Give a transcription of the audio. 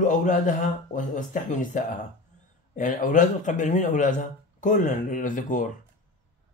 أولادها واستحيوا نساءها. يعني أولاد القبيلة، مين أولادها؟ كلهم الذكور.